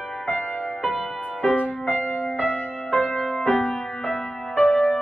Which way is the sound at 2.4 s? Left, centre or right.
Left.